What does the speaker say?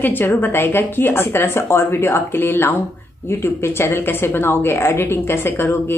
जरूर बताइएगा कि इसी तरह से और वीडियो आपके लिए लाऊं, यूट्यूब पे चैनल कैसे बनाओगे, एडिटिंग कैसे करोगे।